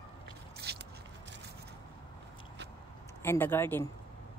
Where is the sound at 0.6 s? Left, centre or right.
Right.